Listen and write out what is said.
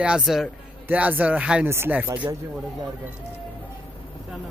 The other highness left.